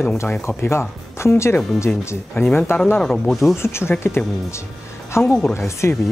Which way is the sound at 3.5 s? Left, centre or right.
Left.